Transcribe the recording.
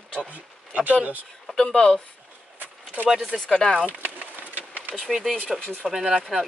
I've done both. So where does this go down? Just read the instructions for me and then I can help.